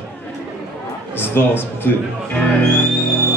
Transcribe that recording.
Сдался ты.